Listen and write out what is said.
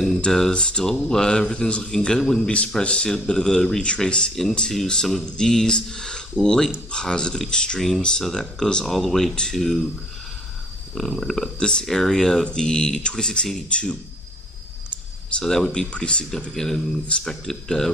And still, everything's looking good. Wouldn't be surprised to see a bit of a retrace into some of these late positive extremes. So that goes all the way to right about this area of the 2682. So that would be pretty significant and expected.